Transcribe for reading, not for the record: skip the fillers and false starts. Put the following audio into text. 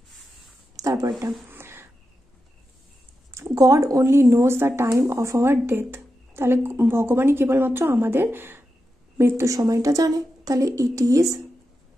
তারপরটা, God only knows the time of our death. তাহলে ভগবানই কেবলমাত্র আমাদের মৃত্যুর সময়টা জানে। তাহলে it is